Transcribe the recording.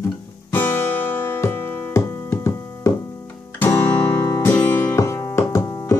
(no speech)